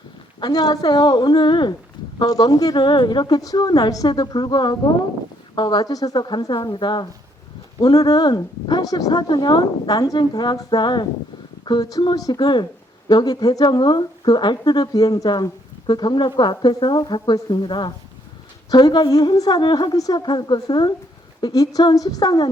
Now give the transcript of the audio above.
안녕하세요. 오늘 먼 길을 이렇게 추운 날씨에도 불구하고 와주셔서 감사합니다. 오늘은 84주년 난징 대학살 그 추모식을 여기 대정읍 그 알뜨르 비행장 그 경락고 앞에서 갖고 있습니다. 저희가 이 행사를 하기 시작한 것은 2014년.